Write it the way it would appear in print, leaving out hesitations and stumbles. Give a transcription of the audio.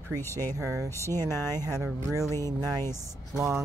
Appreciate her. She and I had a really nice long